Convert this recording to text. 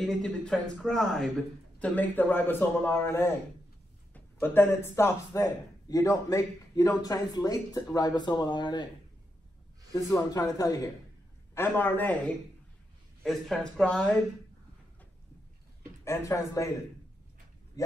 You need to be transcribed to make the ribosomal RNA. But then it stops there. You don't translate ribosomal RNA. This is what I'm trying to tell you here. mRNA is transcribed and translated.